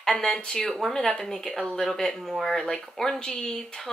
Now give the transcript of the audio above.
And then to warm it up and make it a little bit more like orangey